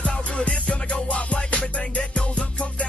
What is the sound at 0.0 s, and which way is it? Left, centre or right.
Music, left.